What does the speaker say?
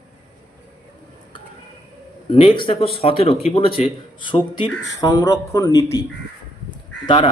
Next দেখো 17 কি বলেছে, শক্তির সংরক্ষণ নীতি দ্বারা।